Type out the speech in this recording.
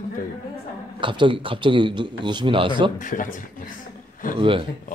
갑자기 웃음이 나왔어? 왜?